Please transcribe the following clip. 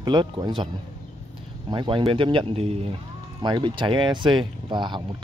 Plus của anh Duẩn. Máy của anh bên tiếp nhận thì máy bị cháy ESC và hỏng một.